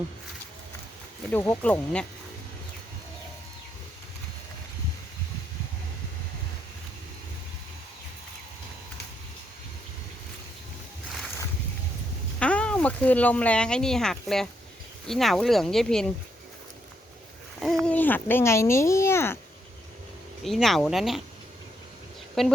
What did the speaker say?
ไปดูฮกหลงเนี่ย อ้าวเมื่อคืนลมแรงไอ้นี่หักเลย อีเหนาเหลืองยายพิน เอ้ยหักได้ไงเนี่ย อีเหนานะเนี่ย